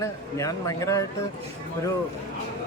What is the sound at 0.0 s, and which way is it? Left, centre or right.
Speech, centre.